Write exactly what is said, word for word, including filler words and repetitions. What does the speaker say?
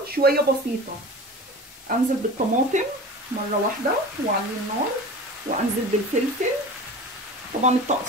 شوية بسيطة. انزل بالطماطم مرة واحدة واعلي النار، وانزل بالفلفل. طبعا التقطيع.